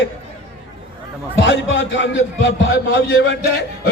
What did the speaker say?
భాజపా కాంగ్రెస్ మాఫీ చేయమంటే.